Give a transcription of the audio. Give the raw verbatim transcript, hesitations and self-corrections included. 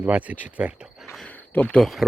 двадцять четвертого. Тобто.